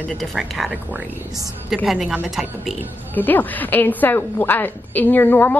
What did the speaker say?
Into different categories depending on the type of bead. Good deal. And so in your normal